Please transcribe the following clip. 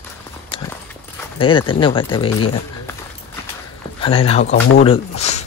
Đấy là tính như vậy, tại vì ở đây là họ còn mua được.